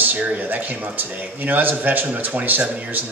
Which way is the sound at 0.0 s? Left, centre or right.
Right.